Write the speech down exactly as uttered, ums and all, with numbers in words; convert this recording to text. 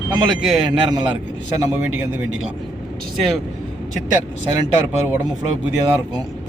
நம்மளுக்கு நேரம் நல்லா இருக்குது சார், நம்ம வேண்டிக்கிறது வேண்டிக்கலாம். சி- சித்தர் சைலண்ட்டாக இருப்பார், உடம்பு ஃபுல்லாக புதியாக தான் இருக்கும்.